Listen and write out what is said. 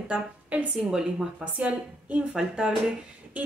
El simbolismo espacial, infaltable, y